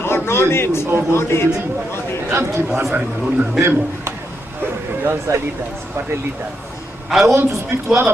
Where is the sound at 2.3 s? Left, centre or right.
Right.